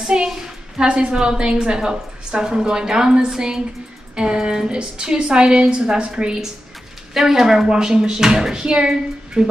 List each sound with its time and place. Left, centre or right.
0.1 s a woman's voice: right
7.2 s a woman's voice: centre; by 9.5 s right